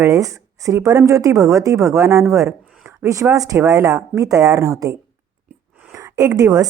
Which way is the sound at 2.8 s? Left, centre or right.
Right.